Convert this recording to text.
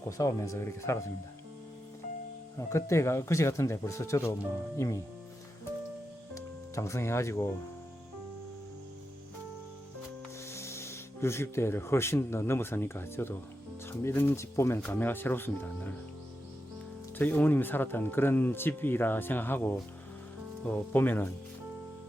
싸우면서 이렇게 살았습니다. 그때가 그제 같은데 벌써 저도 뭐 이미 장성해가지고 60대를 훨씬 더 넘어서니까 저도 참 이런 집 보면 감회가 새롭습니다. 늘 저희 어머님이 살았던 그런 집이라 생각하고 보면은.